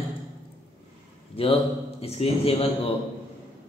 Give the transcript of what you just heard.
जो screen saver को।